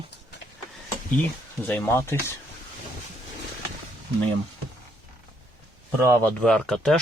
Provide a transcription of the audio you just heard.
І займатись ним. Права дверка теж.